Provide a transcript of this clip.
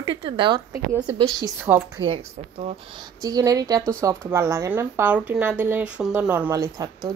রুটিতে দেওয়াতে কি হয়েছে, বেশি সফট হয়ে গেছে। তো চিকেনের এটা এত সফট ভালো লাগে না, পাউরুটি না দিলে সুন্দর নর্মালি থাকতো।